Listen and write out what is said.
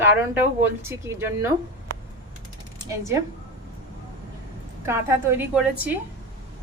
কারণটাও বলছি কি জন্য। এই যে কাঁথা তৈরি করেছি।